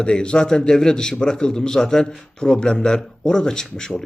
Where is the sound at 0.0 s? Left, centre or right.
Left.